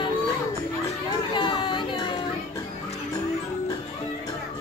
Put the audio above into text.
Monica, no.